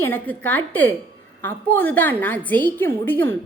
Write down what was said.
எனக்கு காட்டு, அப்போதுதான் நான் ஜெயிக்க முடியும்.